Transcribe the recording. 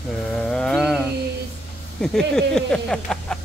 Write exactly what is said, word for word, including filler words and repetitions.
Yeah. Cheese. Yay!